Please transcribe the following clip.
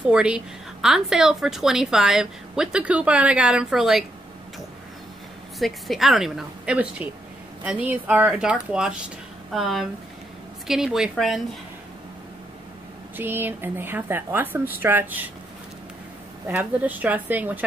40 on sale for 25. With the coupon, I got them for like 60. I don't even know. It was cheap. And these are a dark washed skinny boyfriend jean, and they have that awesome stretch. They have the distressing, which